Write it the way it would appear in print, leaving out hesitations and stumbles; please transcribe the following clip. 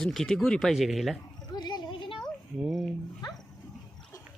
अजून किती गोरी पाहिजे का हिला? गोरी झाली पाहिजे ना हो. हम्म.